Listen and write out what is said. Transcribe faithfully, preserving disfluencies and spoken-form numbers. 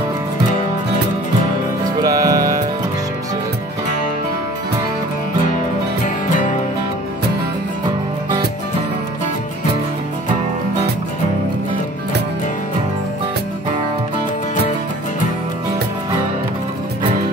That's what I should have said.